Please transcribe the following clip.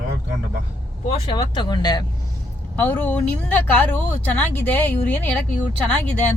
ಯಾವಾಗ ತಗೊಂಡ ಬಾ? ಪೋರ್ಷ್ ಯಾವಾಗ ತಗೊಂಡೆ? ಅವರು ನಿಮ್ದ ಕಾರು ಚೆನ್ನಾಗಿದೆ, ಇವ್ರು ಏನು ಹೇಳಕ್, ಇವ್ರು ಚೆನ್ನಾಗಿದೆ.